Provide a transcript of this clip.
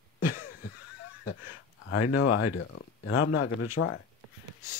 I know I don't, and I'm not going to try.